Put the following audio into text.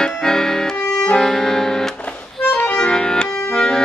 (no speech)